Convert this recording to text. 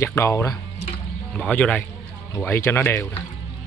Giặt đồ đó, bỏ vô đây quậy cho nó đều nè.